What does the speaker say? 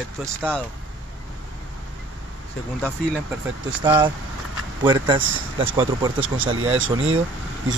Perfecto estado. Segunda fila en perfecto estado. Puertas, las cuatro puertas con salida de sonido y